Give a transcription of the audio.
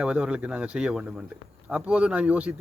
அவர்களுக்கு நாங்கள் செய்ய வேண்டும் என்று. அப்போது நான் யோசித்து.